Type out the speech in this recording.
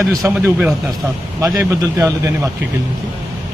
दिवसामध्ये उभे राहत नसतात. माझ्याबद्दल त्यावेळेला त्यांनी वाक्य केली होती.